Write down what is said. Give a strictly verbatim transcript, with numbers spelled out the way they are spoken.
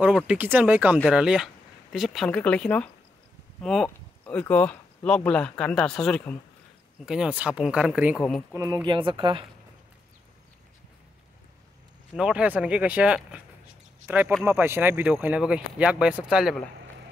Oro bo tikichan bai kam deraliya tese phanke klai khino mo oiko lok bula kan dar sajori khamo kanya sapung karan kring khomo kono nugyang jakha nogo thaya sanke kaisa tripod ma paisinai video khaina bagai yak bai sak chale bla.